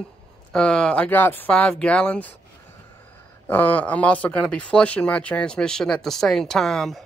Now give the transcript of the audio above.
I got 5 gallons. I'm also going to be flushing my transmission at the same time.